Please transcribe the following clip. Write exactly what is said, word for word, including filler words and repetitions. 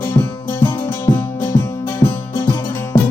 (no speech)